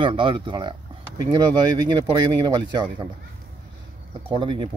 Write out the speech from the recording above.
ഉണ്ട്, അതെടുത്ത് കളയാം. അപ്പം ഇങ്ങനെ ഇതിങ്ങനെ പുറകിൽ നിന്ന് ഇങ്ങനെ വലിച്ചാൽ മതി. കണ്ടോ, കുഴലിങ്ങനെ.